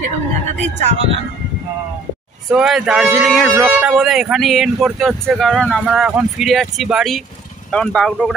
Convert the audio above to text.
সেরকম জায়গাতেই চা বাগান। সো দার্জিলিংয়ের ব্লগটা বোধহয় এখানেই এন্ড করতে হচ্ছে, কারণ আমরা এখন ফিরে যাচ্ছি বাড়ি। কারণ বাগডোগরা।